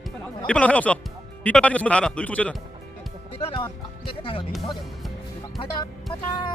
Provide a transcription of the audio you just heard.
이빨 나 상관없어. 이빨 빠진 거 전부 다 알아. 너 유튜브 찍어줘.